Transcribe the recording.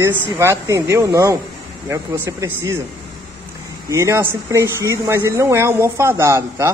Se vai atender ou não, é o que você precisa. E ele é um assento preenchido, mas ele não é almofadado, tá?